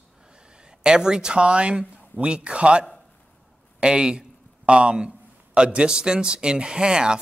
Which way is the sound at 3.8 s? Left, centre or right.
Centre.